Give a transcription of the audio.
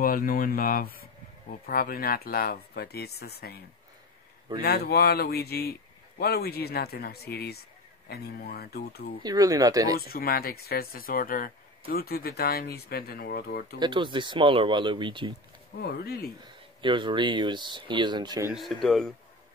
All know and love. Well, probably not love, but it's the same. Not Waluigi. Waluigi is not in our series anymore due to He's really not in it. Post-traumatic stress disorder, due to the time he spent in World War II. That was the smaller Waluigi. Oh, really? He was reused. He isn't changed at all.